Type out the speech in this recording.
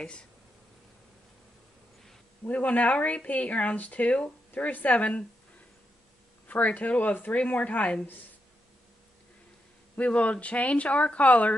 We will now repeat rounds 2 through 7 for a total of 3 more times. We will change our collar.